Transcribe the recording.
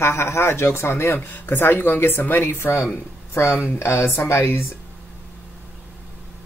Ha ha ha, jokes on them. Because how you gonna get some money from somebody's